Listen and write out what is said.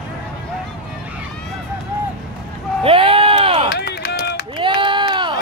Yeah! There you go! Yeah!